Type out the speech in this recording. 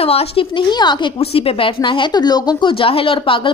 नवाज शरीफ नहीं आके कुर्सी पे बैठना है तो लोगों को जाहिल और पागल।